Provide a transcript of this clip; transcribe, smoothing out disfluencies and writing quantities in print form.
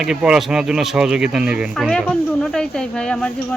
নাকি পড়াশোনার জন্য সহযোগিতা নেবেন? কোনটা? আমি এখন দুটোটাই চাই ভাই, আমার জীবন।